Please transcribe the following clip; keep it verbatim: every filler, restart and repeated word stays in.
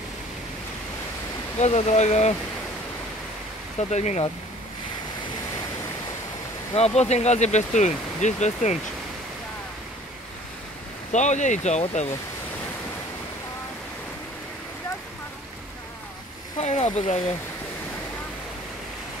Gata, dragă. S-a terminat. Da, poți să te încazi pe stânci, de pe stânci. Da. Sau de aici, whatever. Vreau să mă arunc în apă. Hai în apă, dragă.